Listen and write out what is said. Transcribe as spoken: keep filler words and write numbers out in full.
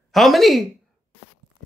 How many